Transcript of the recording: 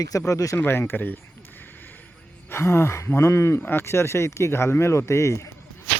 नाशिकचं प्रदूषण भयंकर आहे. हां, म्हणून अक्षरशः इतकी घालमेल होते.